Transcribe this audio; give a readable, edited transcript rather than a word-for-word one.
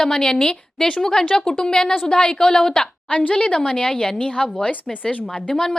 दमानिया यांनी देशमुखांच्या कुटुंबियांना सुद्धा ऐकवला होता. अंजली दमानिया यांनी हा व्हॉइस मेसेज माध्यमांमध्ये